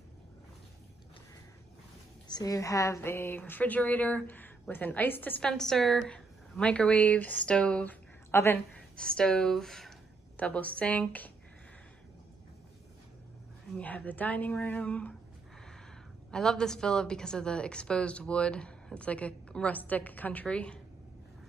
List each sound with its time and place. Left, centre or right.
2.2 s speech: centre
13.7 s a woman's voice: centre
16.3 s a woman's voice: centre